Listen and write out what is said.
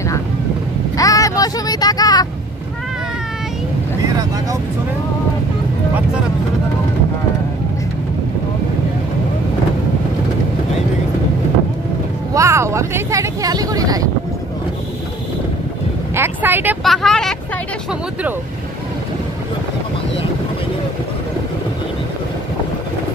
না। এই মৌসুমী তাকা, মেয়েরা তাকাও পিছনে, বাচ্চারা পিছনে তাকাও। ওয়াও, আমি তো এই সাইডে খেয়ালই করি নাই। এক সাইডে পাহাড়, এক সাইডে সমুদ্র।